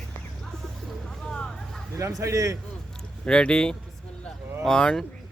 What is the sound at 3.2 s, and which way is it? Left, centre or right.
Speech, centre.